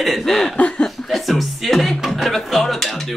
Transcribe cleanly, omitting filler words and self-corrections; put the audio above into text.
Minute now. That's so silly. I never thought about doing.